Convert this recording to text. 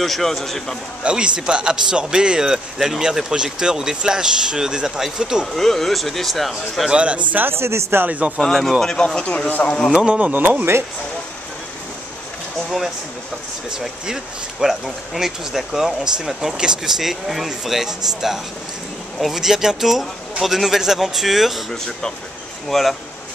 Deux choses, c'est pas bon. Ah oui, c'est pas absorber la lumière des projecteurs ou des flashs des appareils photo. Eux, c'est des stars. Voilà, ça c'est des stars, les enfants de l'amour. Ne prenez pas en photo, je ça. Non, non, non, non, non, mais on vous remercie de votre participation active. Voilà, donc on est tous d'accord, on sait maintenant qu'est-ce que c'est une vraie star. On vous dit à bientôt pour de nouvelles aventures. Mais c'est parfait. Voilà.